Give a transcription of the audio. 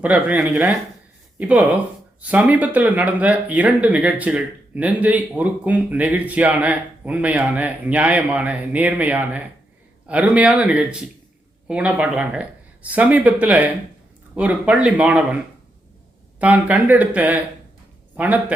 அப்படின்னு நினைக்கிறேன். இப்போது சமீபத்தில் நடந்த இரண்டு நிகழ்ச்சிகள் நெஞ்சை உருக்கும் நெகிழ்ச்சியான, உண்மையான, நியாயமான, நேர்மையான, அருமையான நிகழ்ச்சி ஒவ்வொன்றா பார்க்கலாங்க. சமீபத்தில் ஒரு பள்ளி மாணவன் தான் கண்டெடுத்த பணத்தை